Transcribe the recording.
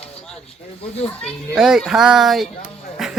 એ હાય.